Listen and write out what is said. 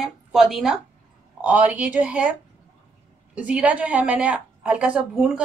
पुदीना, और ये जो है ज़ीरा जो है मैंने हल्का सा भून कर।